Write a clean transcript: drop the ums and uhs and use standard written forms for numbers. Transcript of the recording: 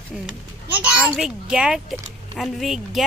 And we get.